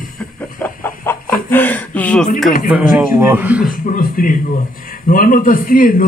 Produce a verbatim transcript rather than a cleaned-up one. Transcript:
Жестко порвало. Чтобы оно стрельнуло. Но оно-то стрельнуло.